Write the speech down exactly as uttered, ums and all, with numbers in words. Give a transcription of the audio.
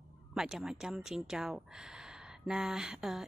macam-macam cincau. Nah, eh,